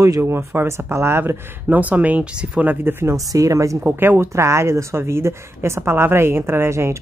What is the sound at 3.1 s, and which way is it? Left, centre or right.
Speech, right.